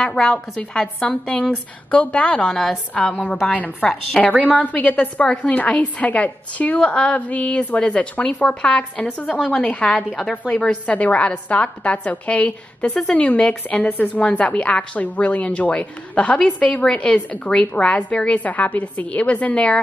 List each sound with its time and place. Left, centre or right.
0.0 s a woman's voice: centre
1.0 s a woman's voice: centre
3.5 s a woman's voice: left
4.2 s a woman's voice: centre
4.6 s a woman's voice: left